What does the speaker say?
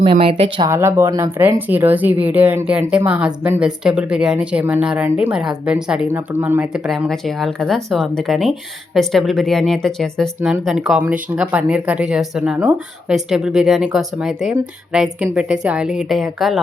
మేమైతే చాలా బాగున్నాం ఫ్రెండ్స్. ఈరోజు ఈ వీడియో ఏంటి అంటే మా హస్బెండ్ వెజిటేబుల్ బిర్యానీ చేయమన్నారండి. మరి హస్బెండ్స్ అడిగినప్పుడు మనమైతే ప్రేమగా చేయాలి కదా, సో అందుకని వెజిటేబుల్ బిర్యానీ అయితే చేసేస్తున్నాను. దాని కాంబినేషన్గా పన్నీర్ కర్రీ చేస్తున్నాను. వెజిటేబుల్ బిర్యానీ కోసం అయితే రైస్ కింద పెట్టేసి ఆయిల్ హీట్ అయ్యాక.